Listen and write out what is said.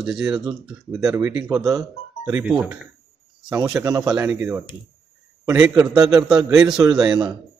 जेचेर अजून they are waiting for the report. सांगूंक शकना फाल्यां आनी कितें वाडटलें, पण हे करता करता गैरसोय जायना.